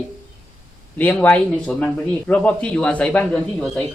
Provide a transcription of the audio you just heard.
เลี้ยงไว้ในสวนมัลเบอรี่รอบๆที่อยู่อาศัยบ้านเรือนที่อยู่อาศัย